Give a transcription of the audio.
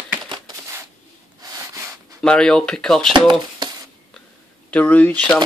Mario Picasso, Darude.